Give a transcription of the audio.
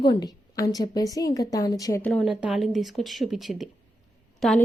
ఇదిగోండి అని చెప్పేసి ఇంకా తన చేతిలో ఉన్న తాళిని తీసుకొచ్చి చూపించింది. తాళి.